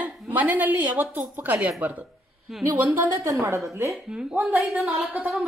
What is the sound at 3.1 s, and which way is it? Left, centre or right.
Speech, right.